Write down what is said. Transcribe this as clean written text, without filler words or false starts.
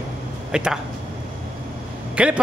Ahí está. ¿Qué le